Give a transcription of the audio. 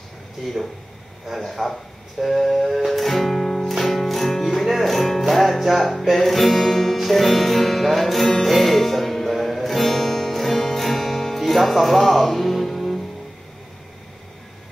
G ลูกนั่นแหละครับเธอ E minor และจะเป็นเช่นนั้น A เสมอ D dog สองรอบ